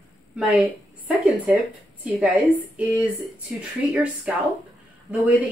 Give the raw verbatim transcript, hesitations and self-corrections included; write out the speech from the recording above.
My second tip to you guys is to treat your scalp the way that